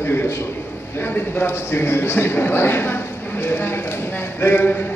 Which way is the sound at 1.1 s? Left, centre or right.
Left.